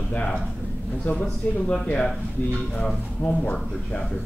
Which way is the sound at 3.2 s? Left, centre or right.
Left.